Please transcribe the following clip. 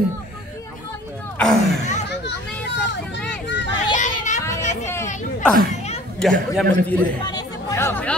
Ya me tiré.